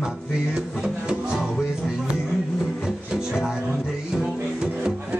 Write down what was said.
My fear, it's always been you, each night and day.